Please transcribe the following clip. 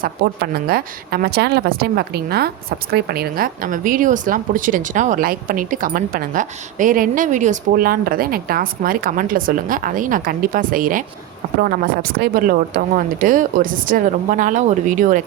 Support பண்ணுங்கள். நம்ம சேனலை ஃபஸ்ட் டைம் பார்க்குறீங்கன்னா சப்ஸ்கிரைப் பண்ணிடுங்க. நம்ம வீடியோஸ்லாம் பிடிச்சிருந்துச்சின்னா ஒரு லைக் பண்ணிவிட்டு கமெண்ட் பண்ணுங்கள். வேறு என்ன வீடியோஸ் போடலான்றதை எனக்கு டாஸ்க் மாதிரி கமெண்ட்டில் சொல்லுங்கள், அதையும் நான் கண்டிப்பாக செய்கிறேன். அப்புறம் நம்ம சப்ஸ்கிரைபரில் ஒருத்தவங்க வந்துட்டு ஒரு சிஸ்டர் ரொம்ப நாளாக ஒரு வீடியோ.